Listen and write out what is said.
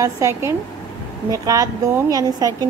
Second, मिक़ात दोम यानी second.